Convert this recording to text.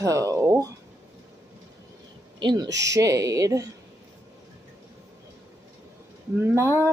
In the shade.